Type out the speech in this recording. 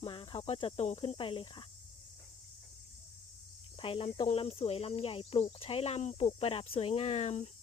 มาเขาก็จะตรงขึ้นไปเลยค่ะ ไผ่ลำตรงลำสวยลำใหญ่ปลูกใช้ลำปลูกประดับสวยงาม